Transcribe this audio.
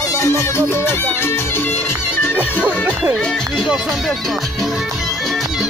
195 manat.